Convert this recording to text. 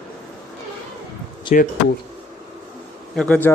Jetpur 1000.